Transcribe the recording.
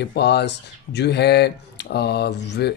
पास जो है।